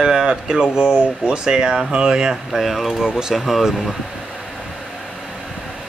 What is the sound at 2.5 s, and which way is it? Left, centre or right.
Speech, centre.